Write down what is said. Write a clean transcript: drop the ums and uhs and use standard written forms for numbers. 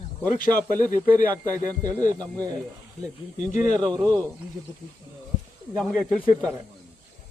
ವರ್ಕ್ಶಾಪಲ್ಲಿ repair ಆಗ್ತಾ ಇದೆ ಅಂತ ಹೇಳಿ ನಮಗೆ ಇಂಜಿನಿಯರ್ ಅವರು ನಮಗೆ ತಿಳಿಸಿರ್ತಾರೆ.